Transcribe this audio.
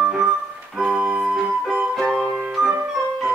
(no speech)